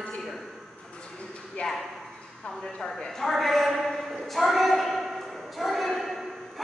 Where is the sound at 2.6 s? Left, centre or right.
Centre.